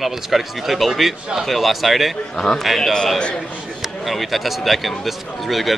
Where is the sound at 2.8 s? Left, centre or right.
Centre.